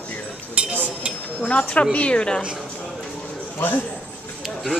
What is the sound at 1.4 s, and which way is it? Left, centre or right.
Speech, left.